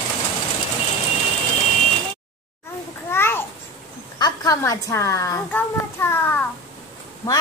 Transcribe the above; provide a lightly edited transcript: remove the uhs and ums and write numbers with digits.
Apkha macha. Apkha macha.